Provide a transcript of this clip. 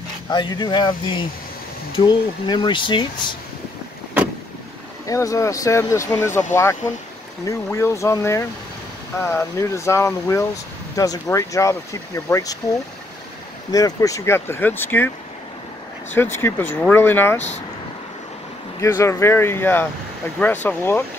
You do have the dual memory seats. And as I said, this one is a black one. New wheels on there. New design on the wheels. Does a great job of keeping your brakes cool. And then, of course, you've got the hood scoop. This hood scoop is really nice. It gives it a very aggressive look.